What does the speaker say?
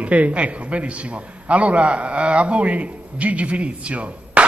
Ok. Ecco, benissimo. Allora, a voi Gigi Finizio.